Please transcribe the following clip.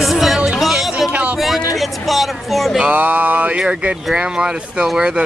SpongeBob and my grandkids bought them for me. Oh, you're a good grandma to still wear those.